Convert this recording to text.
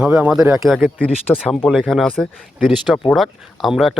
এভাবে আমাদের একে একে 30টা স্যাম্পল এখানে আছে, 30টা প্রোডাক্ট আমরা একটা।